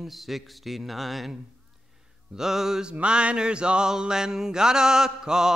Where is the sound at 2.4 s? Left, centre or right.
Centre.